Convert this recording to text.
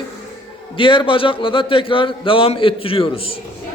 Diğer bacakla da tekrar devam ettiriyoruz.